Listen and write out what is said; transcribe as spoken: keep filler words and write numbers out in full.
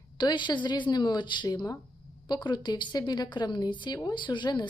Той, що з різними очима, покрутився біля крамниці й ось уже не.